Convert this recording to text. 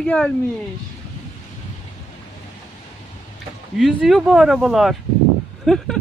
Gelmiş. Yüzüyor bu arabalar.